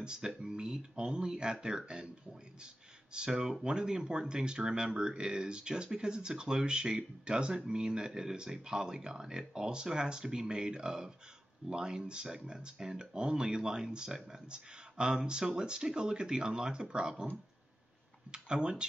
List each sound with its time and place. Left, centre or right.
0.0 s speech: centre
18.3 s speech: right